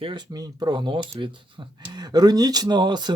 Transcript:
Такий ось мій прогноз від рунічного.